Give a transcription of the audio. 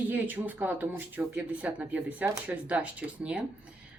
Чому сказала? Тому що 50 на 50, щось да, щось ні.